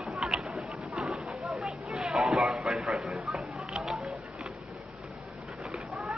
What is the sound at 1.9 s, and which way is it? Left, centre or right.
Children playing, centre.